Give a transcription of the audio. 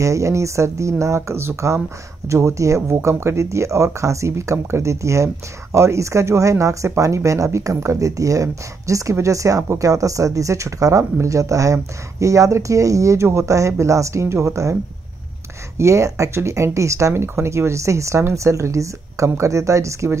है, यानी सर्दी, नाक, ज़ुकाम जो होती है वो कम कर देती है और खांसी भी कम कर देती है और इसका जो है नाक से पानी बहना भी कम कर देती है, जिसकी वजह से आपको क्या होता है, सर्दी से छुटकारा मिल जाता है। ये याद रखिए, ये जो होता है बिलास्टीन जो होता है ये actually anti histaminic होने की वजह से histamine cell release कम कर देता है, जिसकी वजह